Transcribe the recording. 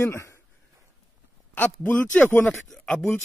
A bul chiah khuan a bul.